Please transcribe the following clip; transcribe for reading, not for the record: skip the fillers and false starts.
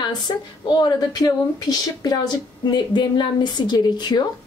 O arada pilavın pişip birazcık demlenmesi gerekiyor.